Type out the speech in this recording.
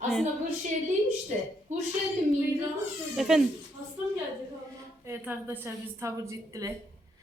Aslında Kırşehirliymiş de. Kırşehirli miydi? Efendim? Hasta mı gelecek abla? Evet arkadaşlar, bizi taburcu ettiler.